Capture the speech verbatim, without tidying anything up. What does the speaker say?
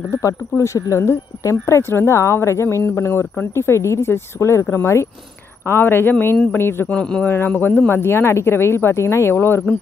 பட்டுப்புழு shuttle வந்து temperature வந்து ஆவரேஜாக மெயின்டைன் பண்ணுங்கள். ஒரு twenty five degree செல்சியஸ்குள்ளே இருக்கிற மாதிரி ஆவரேஜாக மெயின்டைன் பண்ணிகிட்டு இருக்கணும். நமக்கு வந்து மத்தியானம் அடிக்கிற வெயில் பார்த்திங்கன்னா எவ்வளோ இருக்குன்னு.